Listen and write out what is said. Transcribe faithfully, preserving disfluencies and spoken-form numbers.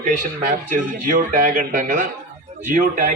Location map చేసి geo tag అంటాం కదా, జియో ట్యాగ్.